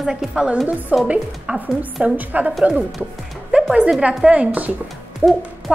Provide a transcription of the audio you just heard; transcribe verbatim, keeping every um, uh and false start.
Aqui falando sobre a função de cada produto. Depois do hidratante, o